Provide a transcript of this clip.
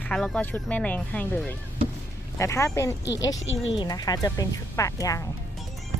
คะแล้วก็ชุดแม่แรงให้เลย แต่ถ้าเป็น EHEV นะคะ จะเป็นชุดปะยาง